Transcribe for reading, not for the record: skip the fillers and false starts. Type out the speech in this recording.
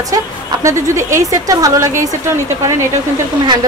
আছে। আপনাদের যদি এই সেটটা ভালো লাগে এই সেটটাও নিতে পারেন। এটাও কিন্তু এরকম হ্যান্ডেল।